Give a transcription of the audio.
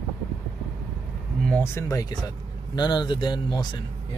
Mohsin भाई के साथ, none other than Mohsin.